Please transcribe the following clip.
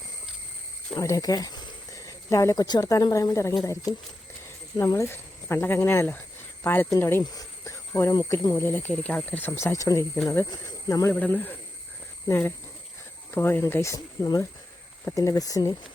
അവരെയൊക്കെ രാവിലെ കൊച്ചു വർത്താനം പറയാൻ വേണ്ടി ഇറങ്ങിയതായിരിക്കും. നമ്മൾ പണ്ടൊക്കെ അങ്ങനെയാണല്ലോ, പാലത്തിന്റെ അവിടെയും ഓരോ മുക്കിലും മൂലയിലൊക്കെ ആയിരിക്കും ആൾക്കാർ സംസാരിച്ചുകൊണ്ടിരിക്കുന്നത്. നമ്മളിവിടെ നിന്ന് നേരെ പോയാണ് ഗൈസ്. നമ്മൾ 10-ന്റെ ബസ്സിന്.